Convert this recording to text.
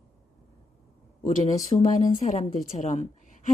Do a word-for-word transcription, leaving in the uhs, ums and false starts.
우리는 수많은 사람들처럼.